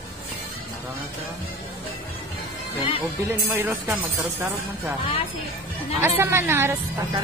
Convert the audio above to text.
Naroon na siya. O bili ni mo iros ka, magtarog-tarog man siya. Ah, si Asa man ang aras ka?